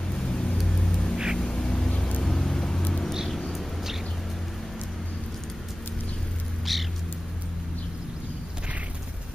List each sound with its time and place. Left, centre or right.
0.2 s vehicle: left
1.1 s music: centre
1.4 s vehicle: left
2.2 s vehicle: centre
3.3 s a sound: centre
6.6 s cat: centre